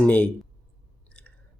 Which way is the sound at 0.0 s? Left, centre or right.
Left.